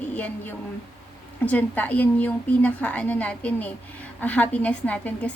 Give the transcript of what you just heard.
Yan yung pinaka ano natin eh, happiness natin kasi.